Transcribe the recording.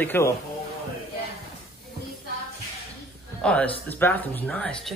Cool. Oh, this bathroom's nice. Check.